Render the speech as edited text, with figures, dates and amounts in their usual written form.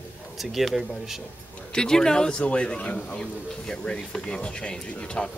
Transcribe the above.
to give everybody a show. Did you know? How is the way that you get ready for games change? You talk